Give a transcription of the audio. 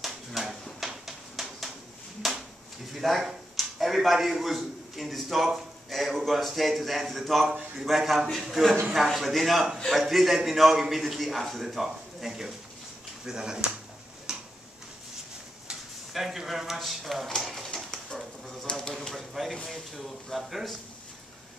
Tonight. If you like, everybody who's in this talk, we're going to stay to the end of the talk, is welcome to come for dinner, but please let me know immediately after the talk. Thank you. Thank you very much for Professor Zollenberger for inviting me to Rutgers.